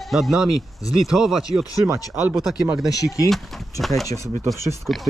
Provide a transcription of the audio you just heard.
Nad nami zlitować i otrzymać albo takie magnesiki. Czekajcie, sobie to wszystko tutaj.